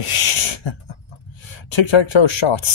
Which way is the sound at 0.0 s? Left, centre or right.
Left.